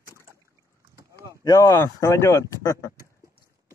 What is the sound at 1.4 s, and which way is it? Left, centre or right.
Speech, left.